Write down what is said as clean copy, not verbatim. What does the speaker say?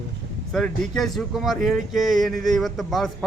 Sir, DK Shivakumar ಹೇಳಿಕೆ ಏನಿದೆ ಇವತ್ತು ಭಾಳ.